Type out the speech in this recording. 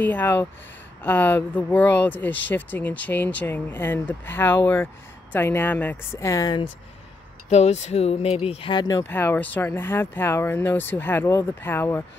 How the world is shifting and changing, and the power dynamics, and those who maybe had no power starting to have power, and those who had all the power